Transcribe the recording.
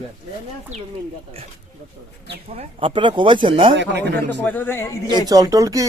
আপনারা কোবাইছেন না? এই চলটল কি?